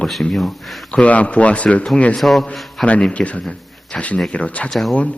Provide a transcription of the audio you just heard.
것이며 그러한 보아스를 통해서 하나님께서는 자신에게로 찾아온